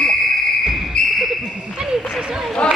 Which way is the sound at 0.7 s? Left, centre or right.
Centre.